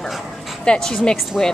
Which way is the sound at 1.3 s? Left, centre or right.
Centre.